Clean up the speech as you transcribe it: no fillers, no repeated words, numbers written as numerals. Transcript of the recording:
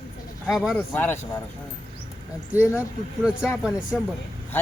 हा, 1200. 1200, 1200. हा. आणि ते ना तुला चहा पाणी 100.